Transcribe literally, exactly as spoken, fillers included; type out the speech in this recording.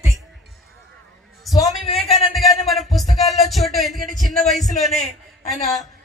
స్వామి వివేకానంద గారిని మనం పుస్తకాల్లో చూడటం, ఎందుకంటే చిన్న వయసులోనే ఆయన.